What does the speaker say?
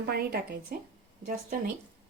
पाणी टाकायचे, जास्त नाही.